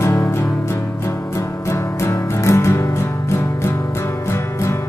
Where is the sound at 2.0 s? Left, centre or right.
Left.